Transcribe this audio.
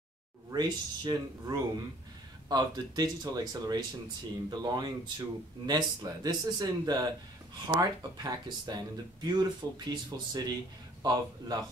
Acceleration room of the digital acceleration team belonging to Nestlé. This is in the heart of Pakistan, in the beautiful, peaceful city of Lahore.